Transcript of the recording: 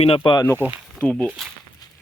Pinapaano ko, tubo.